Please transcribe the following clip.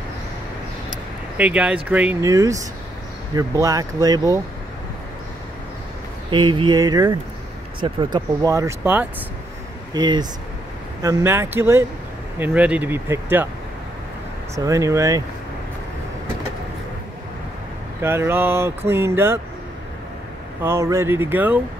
Hey guys, great news. Your Blacklabel Aviator, except for a couple water spots, is immaculate and ready to be picked up. So anyway, got it all cleaned up, all ready to go.